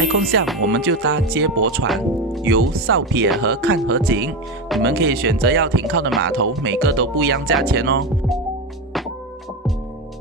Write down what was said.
空巷，我们就搭接驳船游绍撇河看河景。你们可以选择要停靠的码头，每个都不一样价钱哦。